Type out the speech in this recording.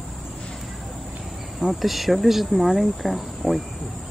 Вот еще бежит маленькая. Ой.